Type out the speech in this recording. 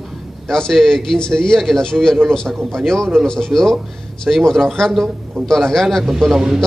Hace 15 días que la lluvia no nos acompañó, no nos ayudó. Seguimos trabajando con todas las ganas, con toda la voluntad.